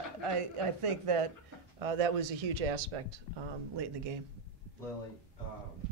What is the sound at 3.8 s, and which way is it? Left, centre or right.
Speech, right.